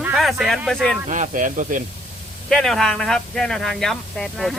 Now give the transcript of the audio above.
500,000% 500,000% แค่แนวทางนะครับ แค่แนวทางย้ำ แปดมา